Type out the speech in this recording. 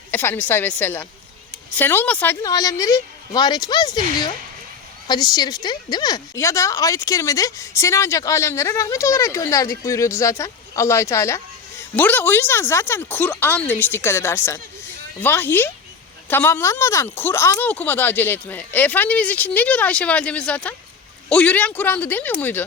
Efendimiz sallallahu aleyhi ve sellem. Sen olmasaydın alemleri var etmezdim diyor. Hadis-i şerifte değil mi? Ya da ayet-i kerimede seni ancak alemlere rahmet olarak gönderdik buyuruyordu zaten Allahü Teala. Burada o yüzden zaten Kur'an demiş dikkat edersen. Vahiy tamamlanmadan Kur'an'ı okumada acele etme. Efendimiz için ne diyordu Ayşe validemiz zaten? O yürüyen Kur'an'dı demiyor muydu?